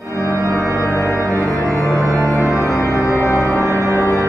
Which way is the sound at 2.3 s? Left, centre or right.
Centre.